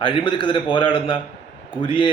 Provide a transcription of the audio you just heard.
അഴിമതിക്കെതിരെ പോരാടുന്ന കുരിയെ.